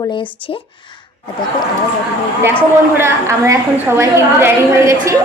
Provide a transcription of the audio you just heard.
চলে এসছে। আর দেখো, এরাও রেডি হয়ে দেখো বন্ধুরা, আমরা এখন সবাই কিন্তু রেডি হয়ে গেছি।